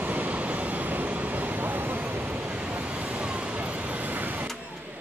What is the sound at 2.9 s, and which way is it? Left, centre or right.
Vehicle, right.